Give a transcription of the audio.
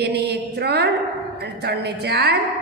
2 ને 1 3 અને 3 ને 4.